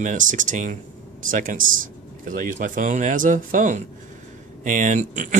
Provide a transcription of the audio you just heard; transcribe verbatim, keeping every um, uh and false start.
Minutes sixteen seconds, because I use my phone as a phone. And